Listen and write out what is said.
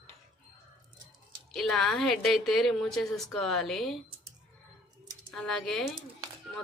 ఇలా హెడ్ అయితే రిమూవ్ చేసేసుకోవాలి. అలాగే.